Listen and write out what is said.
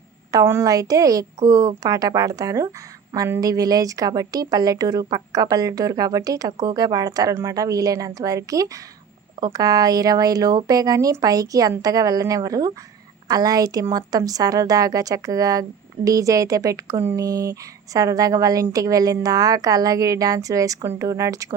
టౌన్లో అయితే ఎక్కువ పాట పాడతారు. మనది విలేజ్ కాబట్టి, పల్లెటూరు, పక్కా పల్లెటూరు కాబట్టి తక్కువగా పాడతారనమాట. వీలైనంత వరకు ఒక 20 లోపే కానీ పైకి అంతగా వెళ్ళనివ్వరు. అలా అయితే మొత్తం సరదాగా చక్కగా డీజే అయితే పెట్టుకుని సరదాగా వాళ్ళ ఇంటికి వెళ్ళిన దాకా అలాగే డాన్స్ వేసుకుంటూ నడుచుకుంటూ.